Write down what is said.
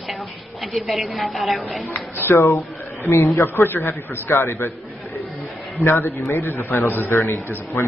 So I did better than I thought I would. So, I mean, of course you're happy for Scotty, but now that you made it to the finals, is there any disappointment?